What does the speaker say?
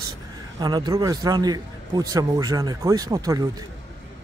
A na drugoj strani pucamo u žene. Koji smo to ljudi?